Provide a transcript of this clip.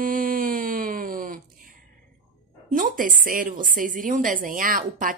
No terceiro, vocês iriam desenhar o